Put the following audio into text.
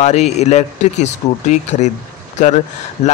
Electric scooty खरीद कर।